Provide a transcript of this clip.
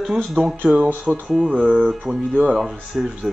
Tous, donc on se retrouve pour une vidéo. Alors je sais, je vous avais